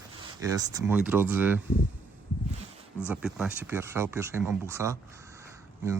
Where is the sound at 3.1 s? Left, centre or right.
Centre.